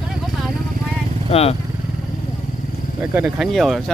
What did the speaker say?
À. Đây, cân được khá nhiều.